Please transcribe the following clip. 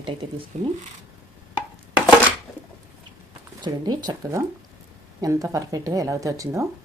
అయితే తీసుకుని చూడండి చక్కగా ఎంత పర్ఫెక్ట్గా ఎలా అయితే వచ్చిందో.